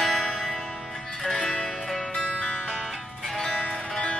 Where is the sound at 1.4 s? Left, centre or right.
Left.